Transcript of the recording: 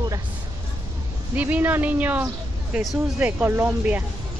Divino Niño Jesús de Colombia.